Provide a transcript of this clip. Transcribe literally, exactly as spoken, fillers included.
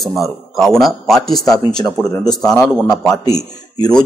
ఉన్నారు. కావున పార్టీ స్థాపించినప్పుడు రెండు స్థానాలు ఉన్న పార్టీ ఈ రోజు.